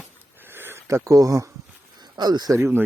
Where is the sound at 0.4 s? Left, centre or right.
Right.